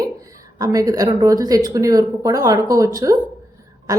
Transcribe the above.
ఆ మిగతా 2 రోజులు తెచ్చుకునే వరకు కూడా వాడుకోవచ్చు.